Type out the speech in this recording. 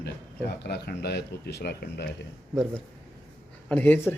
11 खंड आहे, तो तिसरा खंड आहे. बरोबर. आणि हे सर?